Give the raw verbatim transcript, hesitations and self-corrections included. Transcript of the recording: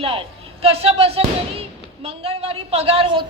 आहे. कसं बसं तरी मंगळवारी पगार होतो.